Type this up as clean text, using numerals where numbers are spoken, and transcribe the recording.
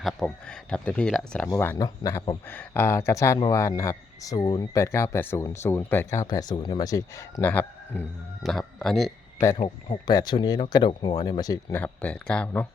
ครับผมทำเต็มที่ละสำหรับเมื่อวานเนาะนะครับผม กระชาติเมื่อวานนะครับ08980 08980เนี่ยมาชิกนะครับ นะครับอันนี้8668ชุดนี้เนาะกระดกหัวเนี่ยมาชิกนะครับ89เนาะ